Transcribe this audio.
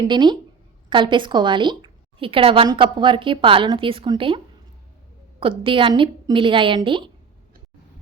పిండిని కలిపేసుకోవాలి. ఇక్కడ 1 కప్పు వరకు పాలను తీసుకుంటే కొద్దిగా అన్ని మిలిగాయండి.